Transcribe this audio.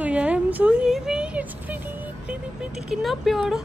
I am so happy, it's pretty pretty pretty, कितना प्यारा।